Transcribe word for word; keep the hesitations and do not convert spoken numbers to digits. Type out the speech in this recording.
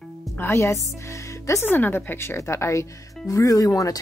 Ah, yes, this is another picture that I really wanted to